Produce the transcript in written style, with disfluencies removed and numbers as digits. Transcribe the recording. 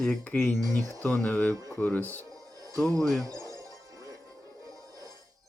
Який ніхто не використовує.